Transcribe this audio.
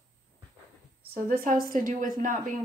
So this has to do with not being